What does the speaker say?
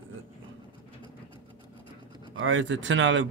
Alright, it's a $10.